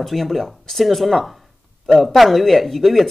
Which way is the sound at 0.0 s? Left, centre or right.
Centre.